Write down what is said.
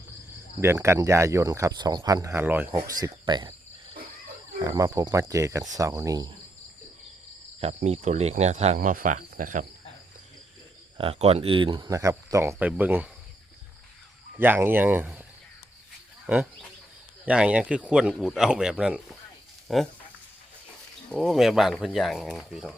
เดือนกันยายนครับ 2568 มาพบมาเจอกันเสาร์นี้ครับมีตัวเลขแนวทางมาฝากนะครับ ก่อนอื่นนะครับต้องไปเบิ้ง ย่างอิหยัง เอ๊ะ ย่างอิหยังคือควนอูดเอาแบบนั้น เอ๊ะ โอ้แม่บ้านเพิ่นย่างหยังพี่น้อง